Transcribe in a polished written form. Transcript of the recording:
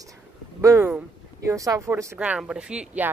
Boom. You gonna stop before it's the ground, but if you, yeah.